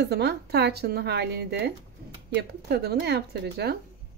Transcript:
Kızıma tarçınlı halini de yapıp tadımını yaptıracağım.